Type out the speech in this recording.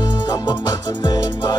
Ka mamatu nei mai.